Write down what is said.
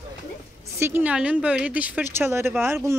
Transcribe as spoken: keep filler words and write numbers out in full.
Signal'in böyle diş fırçaları var. Bunlar